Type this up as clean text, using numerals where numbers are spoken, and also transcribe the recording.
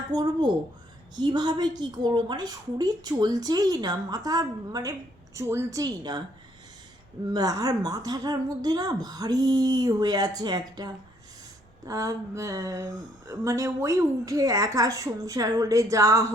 করব, কীভাবে কী করবো, মানে শরীর চলছেই না, মাথা মানে চলছেই না। আর মাথাটার মধ্যে না ভারী হয়ে আছে একটা। তা মানে ওই উঠে একা সংসার হলে যা।